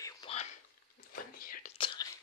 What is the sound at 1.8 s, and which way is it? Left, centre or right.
Whispering, centre.